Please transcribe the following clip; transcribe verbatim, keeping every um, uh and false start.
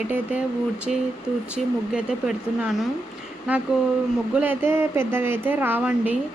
అయితే ఊడ్చి తూడ్చి ముగ్గు అయితే పెడుతున్నాను. నాకు ముగ్గులు అయితే పెద్దగా అయితే రావండి.